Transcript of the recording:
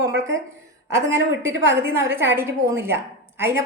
പോകുമ്പോഴേക്ക് അതിങ്ങനെ വിട്ടിട്ട് പകുതിയിൽ നിന്ന് അവരെ ചാടിയിട്ട് പോകുന്നില്ല. അതിനെ.